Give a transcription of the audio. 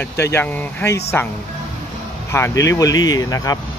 จะยังให้สั่ง ผ่าน Delivery นะครับ